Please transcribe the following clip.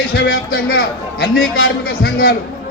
దేశవ్యాప్తంగా అన్ని కార్మిక సంఘాలు.